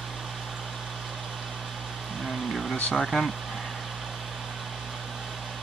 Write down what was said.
And give it a second.